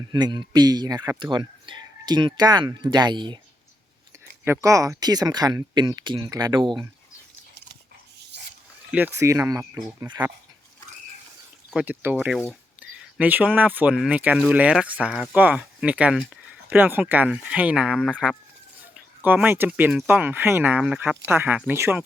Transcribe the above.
1 ปีนะครับทุกคน กิ่งก้านใหญ่ แล้วก็ที่สำคัญเป็นกิ่งกระโดง เลือกซื้อนำมาปลูกนะครับ ก็จะโตเร็ว ในช่วงหน้าฝนในการดูแลรักษาก็ในการเรื่องของการให้น้ำนะครับ ก็ไม่จำเป็นต้องให้น้ำนะครับ ถ้าหากในช่วง